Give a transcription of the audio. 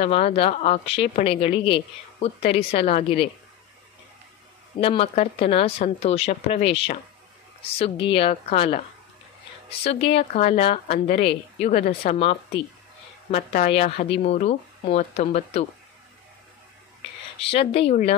ವಾದ ಆಕ್ಷೇಪಣೆಗಳಿಗೆ ಉತ್ತರಿಸಲಾಗಿದೆ. ನಮ್ಮ ಕರ್ತನ ಸಂತೋಷ ಪ್ರವೇಶ. ಸುಗ್ಗಿಯ ಕಾಲ. ಸುಗ್ಗಿಯ ಕಾಲ ಅಂದರೆ ಯುಗದ ಸಮಾಪ್ತಿ. ಮತ್ತಾಯ 13:39. ಶ್ರದ್ಧೆಯುಳ್ಳ.